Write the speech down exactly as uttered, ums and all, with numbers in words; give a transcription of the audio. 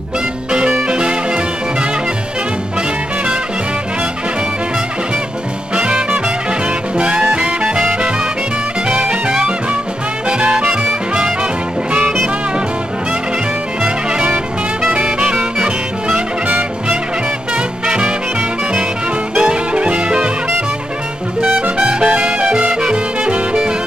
(no speech)